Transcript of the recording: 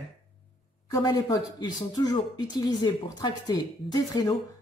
Comme à l'époque, ils sont toujours utilisés pour tracter des traîneaux.